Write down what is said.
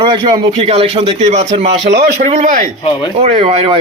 একজন মুখী কালেকশন দেখতেই পাচ্ছেন মাশাআল্লাহ। ও শরীফুল ভাই, হ্যাঁ ভাই। ওরে ভাই রে ভাই।